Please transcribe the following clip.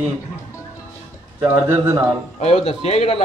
چارجر دے نال۔ اوئے، اوہ دسیا جیہڑا۔